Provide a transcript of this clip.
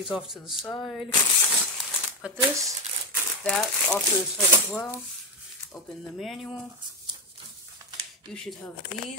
Off to the side. Put this, that off to the side as well. Open the manual. You should have these.